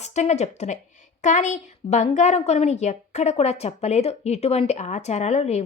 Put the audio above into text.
స్పష్టంగా చెప్తున్నాయి. కానీ బంగారం కొనమని ఎక్కడ కూడా చెప్పలేదు. ఎటువంటి ఆచారాలు లేవు.